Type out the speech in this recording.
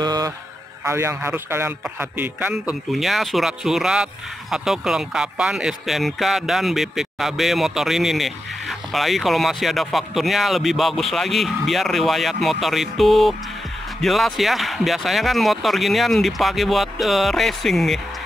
Hal yang harus kalian perhatikan tentunya surat-surat atau kelengkapan STNK dan BPKB motor ini nih. Apalagi kalau masih ada fakturnya lebih bagus lagi, biar riwayat motor itu jelas ya. Biasanya kan motor ginian dipakai buat racing nih.